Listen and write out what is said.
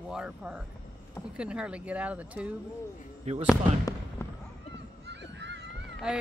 Water park. You couldn't hardly get out of the tube. It was fun. I